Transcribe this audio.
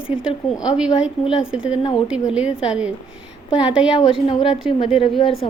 असतील तर, अविवाहित मुलं असतील तर त्यांना ओटी भरली तर चालेल. पण आता या वर्षी नवरात्रीमध्ये रविवार.